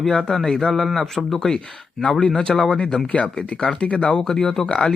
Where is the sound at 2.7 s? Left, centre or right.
Left.